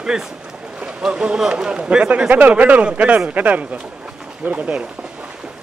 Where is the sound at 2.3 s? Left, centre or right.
Right.